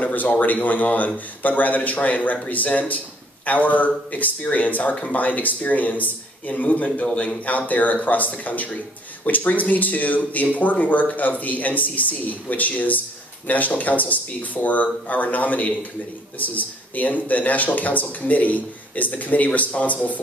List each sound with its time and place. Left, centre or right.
0.0 s speech: left
7.4 s speech: left